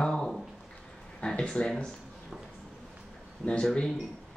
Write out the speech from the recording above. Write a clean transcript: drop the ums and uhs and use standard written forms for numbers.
Excellence, nurturing.